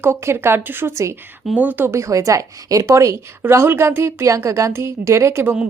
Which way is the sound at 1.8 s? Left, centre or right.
Right.